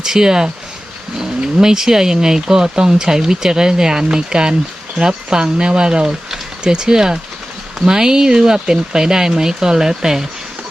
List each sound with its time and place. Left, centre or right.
0.0 s speech: centre